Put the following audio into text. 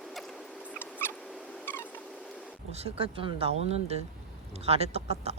색깔 좀 나오는데 가래떡 같다.